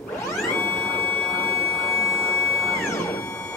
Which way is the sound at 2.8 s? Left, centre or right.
Left.